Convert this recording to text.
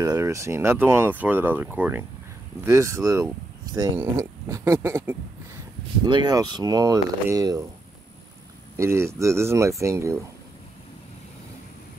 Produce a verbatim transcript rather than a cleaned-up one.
I've ever seen. Not the one on the floor that I was recording. This little thing. Look how small as hell it is. This is my finger.